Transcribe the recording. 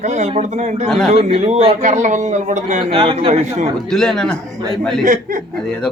నిలబడుతున్నాయంటే నిలువు ఆ కర్రల వల్ల నిలబడుతున్నాయి అన్న ఒక విషయం. వద్దులే నాన్న, మళ్ళీ అది ఏదో.